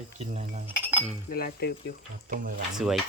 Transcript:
กินหน่อย เวลาเติบอยู่ ๆ ต้มไว้หวาน สวย